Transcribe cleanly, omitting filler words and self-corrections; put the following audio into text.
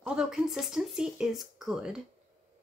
Although consistency is good.